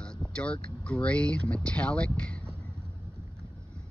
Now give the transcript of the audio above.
Dark gray metallic.